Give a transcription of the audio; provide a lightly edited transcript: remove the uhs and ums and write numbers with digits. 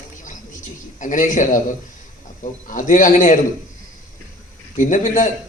നീ പറ, നീ ചോദിക്ക്, അങ്ങനെയൊക്കെയാണ്. അപ്പോൾ ആദ്യമൊക്കെ അങ്ങനെയായിരുന്നു. പിന്നെ പിന്നെ.